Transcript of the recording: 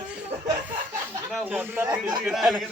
ಇನ್ನ ಉಂಡ್ರಿ ತಿನ್ರಿ.